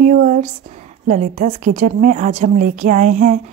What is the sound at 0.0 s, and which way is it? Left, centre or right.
Speech, right.